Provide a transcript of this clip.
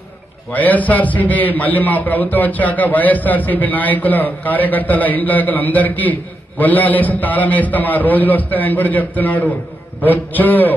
వైఎస్ఆర్సీపీ మళ్ళీ మా ప్రభుత్వం వచ్చాక వైఎస్ఆర్సీపీ నాయకుల కార్యకర్తల ఇండ్లందరికీ గొల్లాలేసి తాళం వేస్తాం, ఆ రోజులు వస్తాయని కూడా చెప్తున్నాడు. బొచ్చు.